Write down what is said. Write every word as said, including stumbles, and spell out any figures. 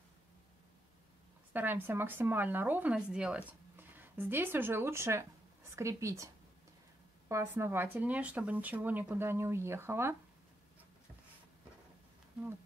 Стараемся максимально ровно сделать. Здесь уже лучше скрепить поосновательнее, чтобы ничего никуда не уехало. Вот.